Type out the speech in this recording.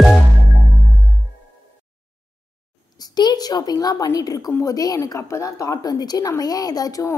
street ஷாப்பிங்லாம் பண்ணிகிட்டு இருக்கும்போதே எனக்கு அப்போ தான் தாட் வந்துச்சு, நம்ம ஏன் ஏதாச்சும்